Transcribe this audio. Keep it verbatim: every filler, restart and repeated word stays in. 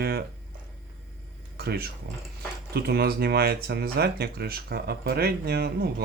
Кришку. Тут у нас знімається не задня кришка, а передня. Ну,